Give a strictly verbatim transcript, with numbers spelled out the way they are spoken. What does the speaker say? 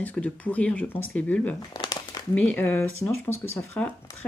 Risque de pourrir, je pense, les bulbes. Mais euh, sinon, je pense que ça fera très